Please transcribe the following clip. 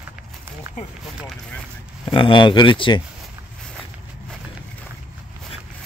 아, 그렇지.